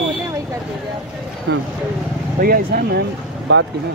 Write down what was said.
बोले वही कर दीजिए आप। भैया ऐसा है मैम, बात की है।